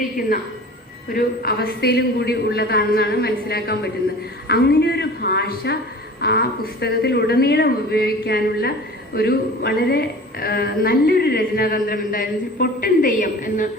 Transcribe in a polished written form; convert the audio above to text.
ഒരു അവസ്ഥയിലും കൂടി ഉള്ളതാണെന്നാണ് മനസ്സിലാക്കാൻ പറ്റുന്നത്. അങ്ങനെ ഒരു ഭാഷ ആ പുസ്തകത്തിൽ ഉടനീളം ഉപയോഗിക്കാനുള്ള ഒരു വളരെ നല്ലൊരു രചനാതന്ത്രം എന്തായിരുന്നു, പൊട്ടൻ തെയ്യം എന്ന്.